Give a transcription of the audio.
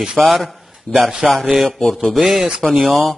کشور در شهر قرطبه اسپانیا.